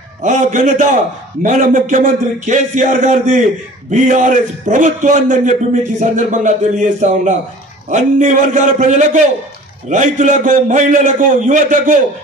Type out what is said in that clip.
ఆ ఘనత మన ముఖ్యమంత్రి కేసీఆర్ గారిది, బీఆర్ఎస్ ప్రభుత్వాన్ని అని చెప్పి మీకు ఈ సందర్భంగా తెలియజేస్తా ఉన్నా. అన్ని వర్గాల ప్రజలకు, రైతులకు, మహిళలకు, యువతకు.